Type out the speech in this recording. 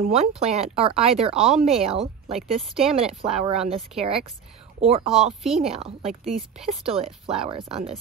One plant are either all male, like this staminate flower on this Carex, or all female, like these pistillate flowers on this